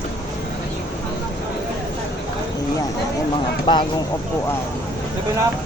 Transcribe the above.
Ayan, yung mga bagong upuan.